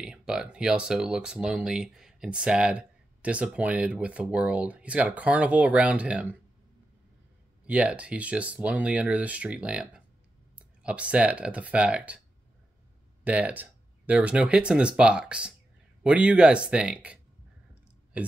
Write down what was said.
But he also looks lonely and sad, disappointed with the world. He's got a carnival around him. Yet he's just lonely under the street lamp, upset at the fact that there was no hits in this box. What do you guys think? Is